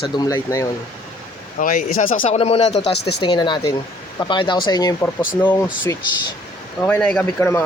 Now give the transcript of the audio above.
Sa dome light na yon. Okay, isasaksak ko na muna to, tapos testingin na natin. Papakita ko sa inyo yung purpose nung switch. Okay na, ikabit ko na mga